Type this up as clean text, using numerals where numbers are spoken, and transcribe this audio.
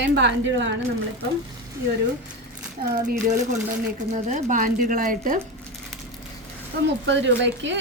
ബാൻഡുകളാണ് നമ്മളിപ്പം ഈ ഒരു വീഡിയോയിൽ കൊണ്ടുവന്നേക്കുന്നത് ബാൻഡുകളായിട്ട്. അപ്പം 30 രൂപയ്ക്ക്.